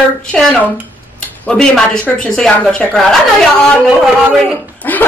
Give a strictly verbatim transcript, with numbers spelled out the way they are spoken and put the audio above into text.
Her channel will be in my description, so y'all can go check her out. I know y'all all know her already.